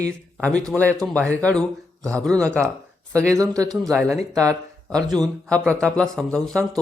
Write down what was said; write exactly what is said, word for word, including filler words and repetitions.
आम्ही तुम्हाला यातून बाहेर काढू, घाबरू नका. सगळेजण तेथून जायला निघतात. अर्जुन हा प्रतापला समजावून सांगतो.